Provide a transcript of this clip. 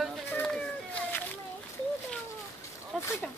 That's like a